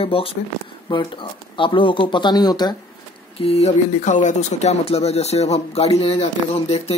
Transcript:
Box पे, but आप लोगों को पता नहीं होता है कि अब ये लिखा हुआ है तो उसका क्या मतलब है। जैसे अब हम गाड़ी लेने जाते हैं तो हम देखते हैं।